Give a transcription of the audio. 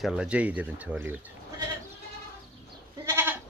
شاء الله جيدة بنت هوليود.